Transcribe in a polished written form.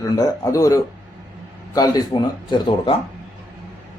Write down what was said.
അതും ഒരു 1/4 ടീസ്പൂണ് ചേർത്ത് കൊടുക്കാം.